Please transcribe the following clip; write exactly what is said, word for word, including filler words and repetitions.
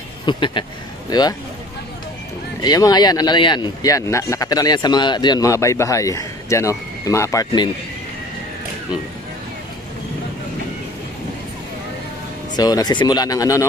Di ba? Eh, yung mga yan, ano lang yan? Yan, na, nakatira na yan sa mga, yun, mga bahay-bahay. Diyan, oh, yung mga apartment. Hmm. So, nagsisimula ng ano, no?